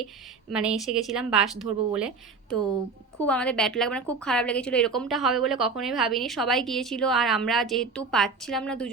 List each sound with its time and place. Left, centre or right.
0.5 s a woman's voice: centre